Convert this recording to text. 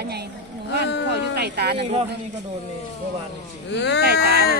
ไงหนูว่าพ่ออยู่ใต้ตาน่ะลูก นี่ก็โดนนี่เมื่อวาน ใต้ตาเลย